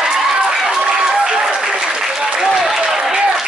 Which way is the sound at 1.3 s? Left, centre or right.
Right.